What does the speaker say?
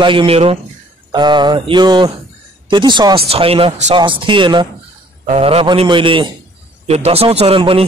लाग्यो मेरो। यो त्यति सहज छैन, सहज थिएन, र पनि मैले यो दशौं चरण पनि।